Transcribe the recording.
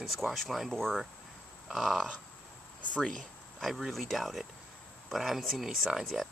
And squash vine borer free. I really doubt it, but I haven't seen any signs yet.